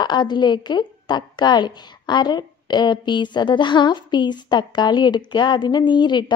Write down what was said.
അതിലേക്ക് തക്കാളി അര പീസ്, അതായത് ഹാഫ് പീസ് തക്കാളി എടുക്കുക. അതിനെ നീരിട്ടോ.